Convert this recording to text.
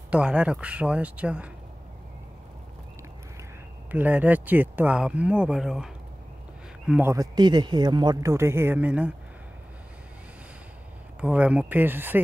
Twa rò takrò̤ cò́. Plè̤ dố cè twa mò́ pǎ rò, mò̤ patí tahe, mò̤du tahe me̤ ná. Pwǒ̤ vè̤ mò̤ phě thǐ.